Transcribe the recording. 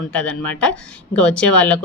ఉంటుంది అనమాట. ఇంకా వచ్చే వాళ్ళ.